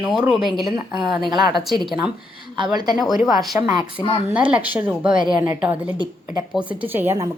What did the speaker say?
100 രൂപയെങ്കിലും നിങ്ങൾ അടച്ചിരിക്കണം. അതുപോലെ തന്നെ ഒരു വർഷം മാക്സിമം 1.5 ലക്ഷം രൂപ വരെയാണ് കേട്ടോ അതിൽ ഡെപ്പോസിറ്റ് ചെയ്യാൻ നമുക്ക്.